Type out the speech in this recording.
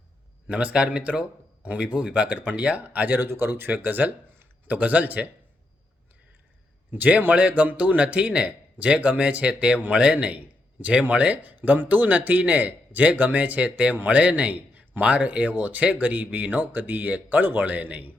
નમસ્કાર મિત્રો, હું વિભુ વિભાકર પંડ્યા આજે રજૂ કરું છું એક ગઝલ. તો ગઝલ છે: જે મળે ગમતું નથી ને જે ગમે છે તે મળે નહીં. જે મળે ગમતું નથી ને જે ગમે છે તે મળે નહીં. માર એવો છે ગરીબીનો, કદી એ કળવળે નહીં.